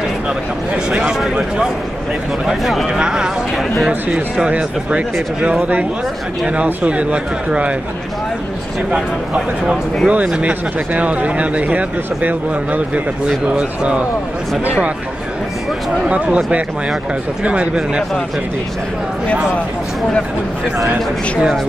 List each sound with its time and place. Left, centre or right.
1.2 s a man's voice: centre
3.0 s a man's voice: centre
8.9 s a man's voice: centre
16.1 s speech: centre